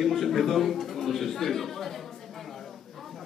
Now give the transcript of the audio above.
Hemos empezado con los estrenos.